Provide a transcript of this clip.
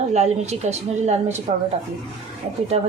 लाल मिरची, काश्मीरी लाल मिरची पावडर टाकली. या पिठामध्ये.